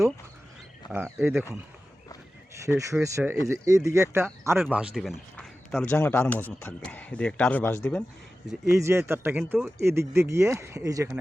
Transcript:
এই দেখুন শেষ হয়েছে। এই যে এইদিকে একটা আরের বাঁশ দিবেন, তাহলে জানলাটা আরও মজবুত থাকবে। এদিকে একটা আরের বাঁশ দিবেন। এই যে তারটা কিন্তু এদিক দিয়ে গিয়ে এই যেখানে।